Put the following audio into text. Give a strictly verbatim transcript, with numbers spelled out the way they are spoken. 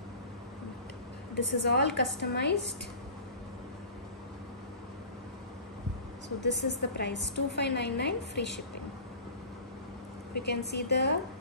This is all customized. So this is the price, two five nine nine, free shipping. You can see the